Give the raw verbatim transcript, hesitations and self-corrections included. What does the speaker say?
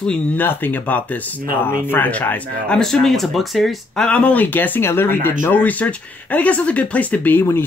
Nothing about this uh, No, me neither. franchise. No. I'm assuming it's a book series. I'm, I'm only guessing. I literally did no sure. research, and I guess it's a good place to be when you.